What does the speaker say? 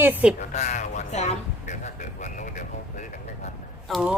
20 เดี๋ยวถ้าวัน 3 เดี๋ยวถ้าเกิดวันนู้นเดี๋ยวเขาซื้อกันไม่ทัน อ๋อ